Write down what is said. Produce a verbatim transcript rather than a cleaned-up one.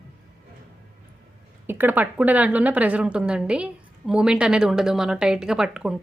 ఇక్కడ పట్టుకునే దాంట్లోనే ప్రెషర్ ఉంటుందండి, మూమెంట్ అనేది ఉండదు మనం టైట్గా పట్టుకుంటే.